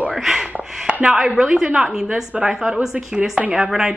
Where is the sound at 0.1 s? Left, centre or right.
Centre.